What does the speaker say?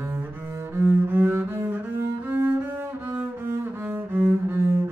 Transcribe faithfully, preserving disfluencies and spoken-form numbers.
(no speech)